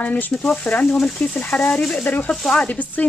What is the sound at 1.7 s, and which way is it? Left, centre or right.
Speech, centre.